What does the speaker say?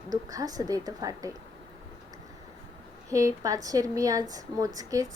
दुःखास देत फाटे. हे 5 शेर मी आज मोजकेच.